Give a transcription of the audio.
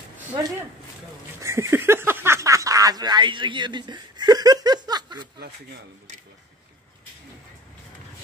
गरिदियो। आइसक्यो नि। त्यो प्लास्टिकमा हाल्नुपर्छ, प्लास्टिक।